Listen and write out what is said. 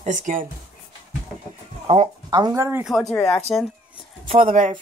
It's good. I'm gonna record your reaction for the very